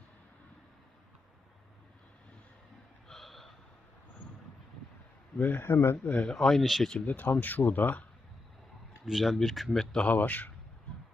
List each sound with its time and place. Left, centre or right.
3.1 s a sound: centre
5.4 s speech: left
5.6 s speech: left
6.3 s speech: centre
7.0 s speech: left
9.0 s speech: centre
10.1 s speech: left